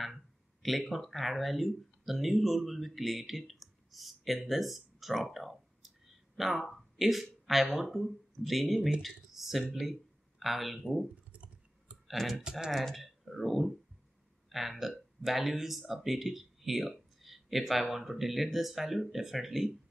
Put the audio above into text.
And click on add value. The new role will be created in this drop down. Now if I want to rename it, simply I will go and add role and the value is updated here. If I want to delete this value, definitely